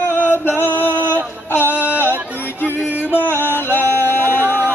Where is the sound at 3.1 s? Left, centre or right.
Left.